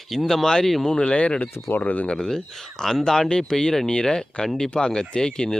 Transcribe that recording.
இந்த மாதிரி 3 லேயர் எடுத்து போடுறதுங்கிறது அந்த ஆண்டே பெய்கிற நீரை கண்டிப்பாக அங்கே தேக்கி.